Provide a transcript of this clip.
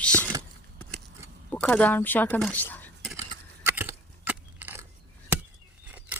Bu kadarmış arkadaşlar.